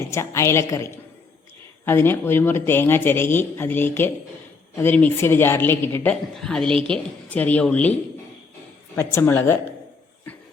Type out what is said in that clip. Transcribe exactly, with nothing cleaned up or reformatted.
അരച്ച അയലക്കറി. അതിന് ഒരു മുറി തേങ്ങ ചിരകി അതിലേക്ക് അതൊരു മിക്സിയുടെ ജാറിലേക്ക് ഇട്ടിട്ട് അതിലേക്ക് ചെറിയ ഉള്ളി, പച്ചമുളക്.